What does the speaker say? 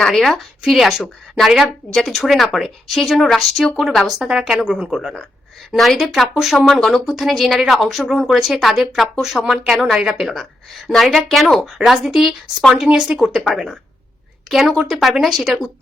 নারীরা ফিরে আসুক, নারীরা যাতে ঝরে না পড়ে, সেই জন্য রাষ্ট্রীয় কোনো ব্যবস্থা তারা কেন গ্রহণ করলো না? নারীদের প্রাপ্য সম্মান, গণঅভ্যুত্থানে যে নারীরা অংশগ্রহণ করেছে তাদের প্রাপ্য সম্মান কেন নারীরা পেল না? নারীরা কেন রাজনীতি স্পন্টেনিয়াসলি করতে পারবে না? কেন করতে পারবে না সেটার